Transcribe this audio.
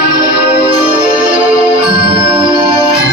(no speech)